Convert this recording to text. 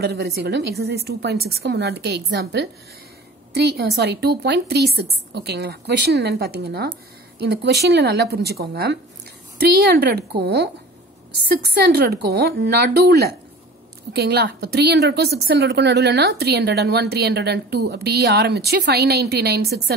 தொடர் வரிசைகளும் எக்ஸசைஸ் 2.6க்கு முன்னாடி இருக்க எக்ஸாம்பிள் 2.36 ஓகேங்களா? கொஸ்டின் என்னன்னு பார்த்தீங்கன்னா, இந்த கொஸ்டின்ல நல்லா புரிஞ்சுக்கோங்க. 300க்கும் 600க்கும் நடுவுல, ஓகேங்களா? இப்போ 300க்கும் 600க்கும் நடுவுலனா 301, 302 அப்படியே ஆரம்பிச்சு 599, 600.